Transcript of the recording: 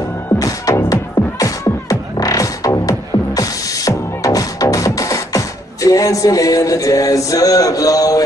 Dancing in the desert, blowing.